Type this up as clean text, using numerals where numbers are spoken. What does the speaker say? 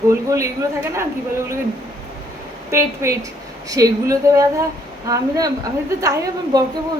গোল গোল এগুলো থাকে না, কী বলে ওগুলোকে, পেট পেট, সেগুলোতে ব্যথা। আমি তো তাই আমার বরকে।